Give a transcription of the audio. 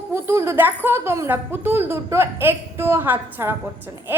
পুতুল দেখো তোমরা, পুতুল দুটো একটু হাতছাড়া করছে না।